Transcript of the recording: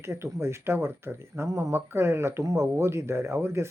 ತುಂಬ ಇಷ್ಟ ಬರ್ತದೆ. ನಮ್ಮ ಮಕ್ಕಳೆಲ್ಲ ತುಂಬ ಓದಿದ್ದಾರೆ, ಅವ್ರಿಗೆ.